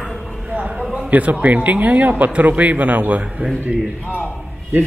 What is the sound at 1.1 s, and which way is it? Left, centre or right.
Speech, right.